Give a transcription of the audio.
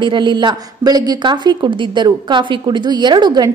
ಇರಲಿಲ್ಲ. ಬೆಳಗ್ಗೆ coffee ಕುಡಿದಿದ್ದರು. Coffee ಕುಡಿದು 2 ಗಂಟೆ.